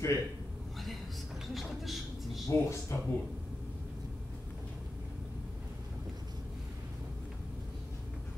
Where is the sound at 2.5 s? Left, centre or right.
Left.